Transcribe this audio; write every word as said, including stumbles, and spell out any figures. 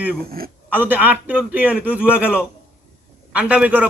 আর যদি আট টিয়া নি তুমি জুয়া খেলো, আন্ডামি করো।